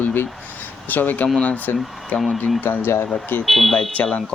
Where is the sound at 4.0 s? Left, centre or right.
Left.